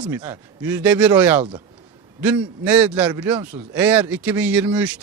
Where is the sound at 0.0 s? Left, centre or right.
Centre.